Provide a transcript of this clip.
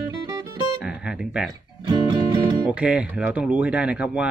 5ถึง8โอเค เราต้องรู้ให้ได้นะครับว่า